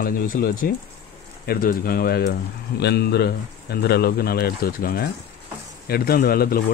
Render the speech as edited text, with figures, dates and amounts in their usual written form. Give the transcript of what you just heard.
4-5 whistle வச்சு எடுத்து வச்சுக்கோங்க. வேக வெந்துற அளவுக்கு நல்லா எடுத்து வச்சுக்கோங்க. எடுத்து அந்த வெல்லத்தில் போட்டு.